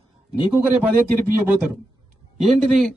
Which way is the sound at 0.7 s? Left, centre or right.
Centre.